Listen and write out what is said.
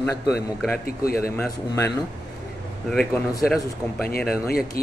Un acto democrático y además humano, reconocer a sus compañeras, ¿no? Y aquí